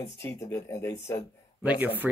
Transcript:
Teeth of it, and they said Make it free.